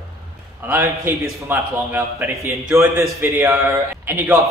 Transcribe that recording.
I'm not gonna keep this for much longer, but if you enjoyed this video and you got